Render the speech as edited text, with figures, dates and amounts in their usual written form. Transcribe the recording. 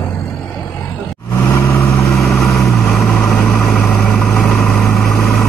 (no speech)